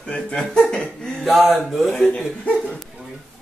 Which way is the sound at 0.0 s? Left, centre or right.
Centre.